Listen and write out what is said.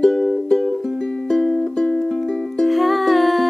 Hai.